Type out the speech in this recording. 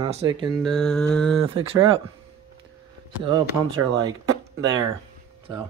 And fix her up. So the oil pumps are like there. So.